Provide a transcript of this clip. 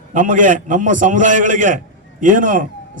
ನಮಗೆ ನಮ್ಮ ಸಮುದಾಯಗಳಿಗೆ ಏನು.